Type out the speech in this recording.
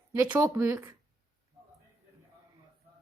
Ve çok büyük.